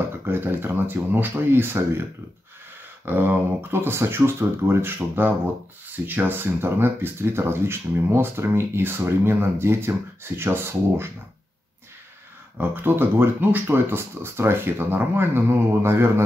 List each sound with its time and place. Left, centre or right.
0.2 s speech: right
3.1 s speech: right
12.5 s speech: right